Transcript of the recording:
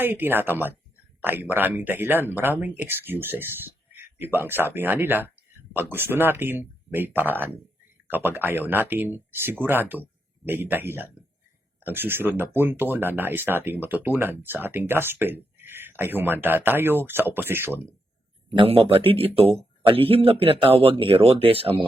Tayo tinatamad. Tayo maraming dahilan, maraming excuses. Di ba ang sabi nga nila, pag gusto natin, may paraan. Kapag ayaw natin, sigurado may dahilan. Ang susunod na punto na nais nating matutunan sa ating gospel ay humanda tayo sa oposisyon. Nang mabatid ito, palihim na pinatawag ni Herodes ang mga